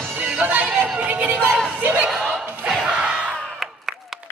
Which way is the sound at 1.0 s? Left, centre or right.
Right.